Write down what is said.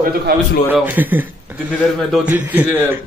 मैं तो खा भी स्लो रहा हूँ जितनी देर में दो तीन चीजें।